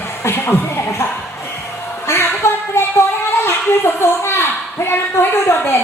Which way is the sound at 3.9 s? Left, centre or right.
Left.